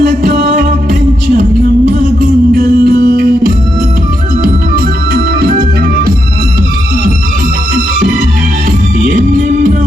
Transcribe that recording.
పెంచానమ్మ గుండెల్లో. ఎన్నెన్నో.